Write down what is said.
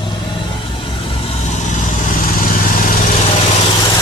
(no speech)